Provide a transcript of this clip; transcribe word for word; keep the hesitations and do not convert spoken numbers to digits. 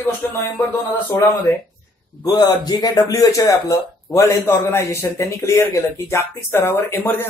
गोष्ट, नोव्हेंबर दोन हजार सोळा मध्ये जी काही WHO आहे आपलं world health organisation, त्यांनी क्लिअर केलं की जागतिक स्तरावर एमर्जन्सी.